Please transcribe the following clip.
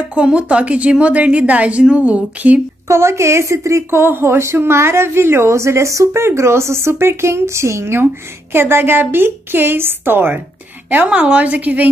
Como toque de modernidade no look. Coloquei esse tricô roxo maravilhoso, ele é super grosso, super quentinho, que é da Gabi K Store. É uma loja que vende